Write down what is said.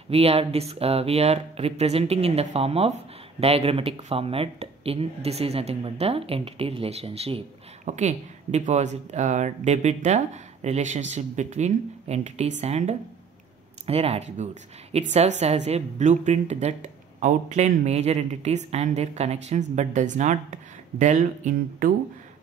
We are representing in the form of diagrammatic format. In this is nothing but the entity relationship. Okay, deposit debit the relationship between entities and their attributes. It serves as a blueprint that outline major entities and their connections, but does not delve into